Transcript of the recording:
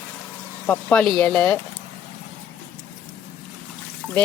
பப்பாளி இலை.